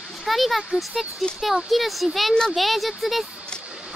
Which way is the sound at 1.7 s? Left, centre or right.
Centre.